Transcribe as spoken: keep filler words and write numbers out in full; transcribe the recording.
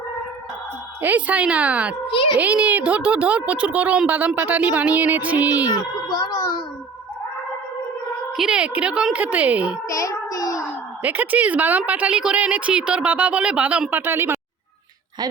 এই সাইনাথ, এই নে, ধর ধর ধর, প্রচুর গরম, বাদাম পাটালি বানিয়ে এনেছি। কিরে, কিরকম খেতে? দেখেছিস, বাদাম পাটালি করে এনেছি। তোর বাবা বলে বাদাম পাটালি। হাই।